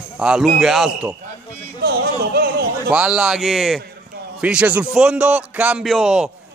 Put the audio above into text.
A lungo e alto. Palla che finisce sul fondo, cambio.